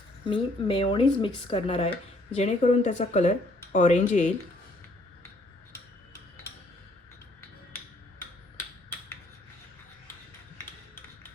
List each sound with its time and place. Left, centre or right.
0.3 s speech: centre